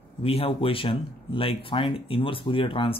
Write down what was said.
We have question like find inverse Fourier transform.